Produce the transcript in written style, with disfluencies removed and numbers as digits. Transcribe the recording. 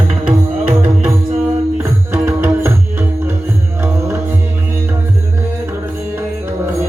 अवघीच तीर्थे घडली एक वेळा. अवघीच तीर्थे घडली एक.